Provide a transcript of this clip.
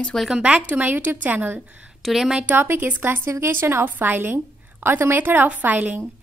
Welcome back to my YouTube channel. Today my topic is classification of filing or the method of filing.